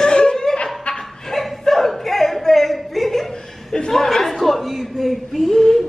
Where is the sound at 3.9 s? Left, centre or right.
Centre.